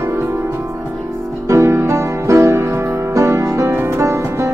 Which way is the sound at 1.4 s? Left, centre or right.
Right.